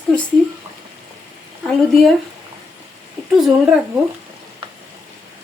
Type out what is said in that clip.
করছি আলু দিয়ে, একটু ঝোল রাখবো।